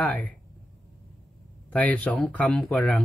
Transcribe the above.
ไทยสองคำฝรั่ง